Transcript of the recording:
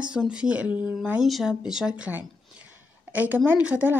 في المعيشة بشكل عام. كمان الفتاة.